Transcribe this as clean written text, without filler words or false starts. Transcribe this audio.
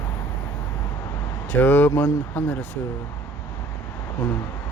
저 먼 하늘에서 오는.